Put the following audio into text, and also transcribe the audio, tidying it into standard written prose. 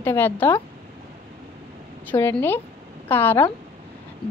వేద్దాం. చూడండి, కారం.